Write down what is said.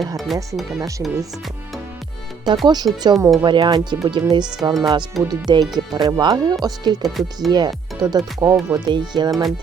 Гарнесеньке наше місто. Також у цьому варіанті будівництва в нас будуть деякі переваги, оскільки тут є додатково деякі елементи.